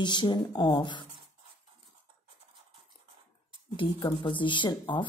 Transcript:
Decomposition of